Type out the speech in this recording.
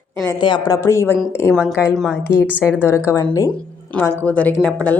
నేనైతే అప్పుడప్పుడు ఈ వంకాయలు మాకు ఇటు సైడ్ దొరకవండి. మాకు దొరికినప్పుడల్లా.